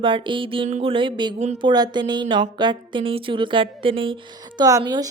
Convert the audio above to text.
এই দিনগুলোয় বেগুন পোড়াতে নেই, নখ কাটতে নেই, চুল কাটতে নেই। তো আমিও।